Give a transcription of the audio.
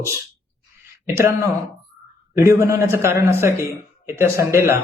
मित्रांनो, व्हिडिओ बनवण्याचं कारण असं की येत्या संडेला.